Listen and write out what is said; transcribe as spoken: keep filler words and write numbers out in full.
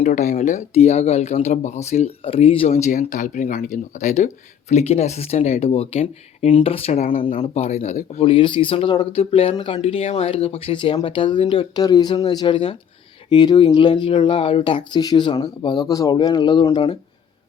ടൈമിൽ Thiago അൽക്കാന്ത്ര ബാഴ്സയിൽ rejoin ചെയ്യാൻ താല്പര്യം കാണിക്കുന്നു. അതായത് ഫ്ലിക്കിന്റെ അസിസ്റ്റന്റായിട്ട് വർക്ക് ചെയ്യാൻ ഇൻട്രസ്റ്റഡ് ആണെന്നാണ് പറയുന്നത്. അപ്പോൾ ഈ ഒരു സീസണിന്റെ തുടക്കത്തിൽ പ്ലെയറിന് കണ്ടിന്യൂ ചെയ്യാമായിരുന്നു. പക്ഷേ ചെയ്യാൻ പറ്റാത്തതിന്റെ ഒറ്റ റീസൺ എന്ന് വെച്ച് കഴിഞ്ഞാൽ ഈ ഒരു ഇംഗ്ലണ്ടിലുള്ള ആ ഒരു ടാക്സ് ഇഷ്യൂസാണ്. അപ്പോൾ അതൊക്കെ സോൾവ് ചെയ്യാനുള്ളത് കൊണ്ടാണ്.